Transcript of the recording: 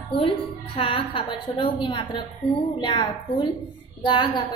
कुल, खा खा पर छोटा ऊ की मात्रा खू ला खुल, गा गा पर।